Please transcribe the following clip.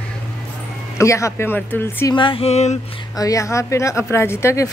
यहाँ पे हमर तुलसी माँ है और यहाँ पे ना अपराजिता के।